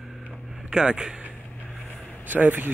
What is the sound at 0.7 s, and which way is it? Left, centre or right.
Speech, right.